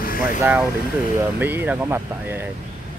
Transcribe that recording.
Ngoại giao đến từ Mỹ đang có mặt tại.